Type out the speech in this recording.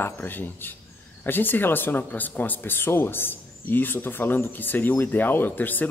Pra gente. A gente se relaciona com as pessoas, e isso eu estou falando que seria o ideal, é o terceiro